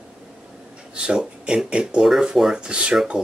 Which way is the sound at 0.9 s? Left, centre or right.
Centre.